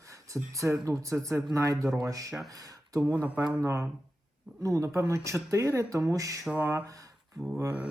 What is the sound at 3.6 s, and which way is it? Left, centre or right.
Speech, right.